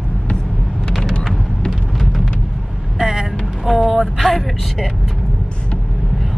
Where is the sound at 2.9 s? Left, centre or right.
Centre.